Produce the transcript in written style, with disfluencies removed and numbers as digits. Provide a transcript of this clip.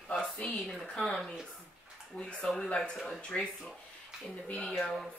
Or see it in the comments. So we like to address it in the videos.